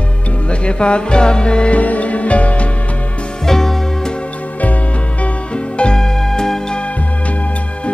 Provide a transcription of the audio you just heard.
Quello che fatto a me.